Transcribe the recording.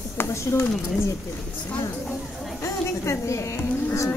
ここが白いのが見えてるから。あ、できたね。